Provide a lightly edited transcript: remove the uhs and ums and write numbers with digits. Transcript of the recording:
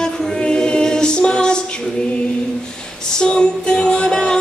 Christmas tree. Something about.